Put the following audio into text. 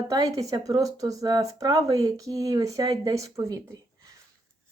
Хватайтеся просто за справи, які висять десь в повітрі.